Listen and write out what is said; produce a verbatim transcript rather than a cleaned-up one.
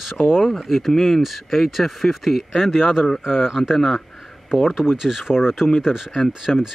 All, it means H F fifty and the other uh, antenna port, which is for two meters and seventy.